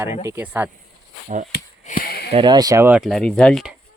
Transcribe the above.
Guarantee के साथ. तर अशा वाटला रिझल्ट.